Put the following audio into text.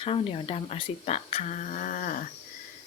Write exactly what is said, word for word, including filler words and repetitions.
ข้าวเหนียวดำอาชิตะค่ะ